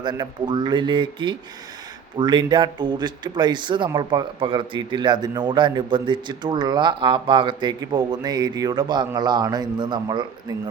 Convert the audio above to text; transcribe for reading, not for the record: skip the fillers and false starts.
തന്നെ പുള്ളിന്റെ ആ tourist place നമ്മൾ പകർത്തിയിട്ടില്ല. അതിനോടനുബന്ധിച്ചിട്ടുള്ള ആ ഭാഗത്തേക്ക് പോകുന്ന ഏരിയയുടെ ഭാഗങ്ങളാണ് ഇന്ന് നമ്മൾ നിങ്ങൾ.